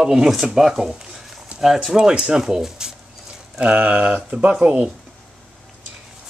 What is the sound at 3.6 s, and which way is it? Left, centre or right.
Speech, right.